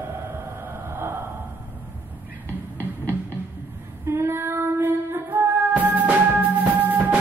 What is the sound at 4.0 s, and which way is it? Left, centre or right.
Female singing, right.